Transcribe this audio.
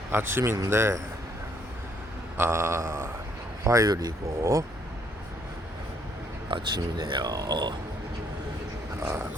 아침인데, 화요일이고 아침이네요.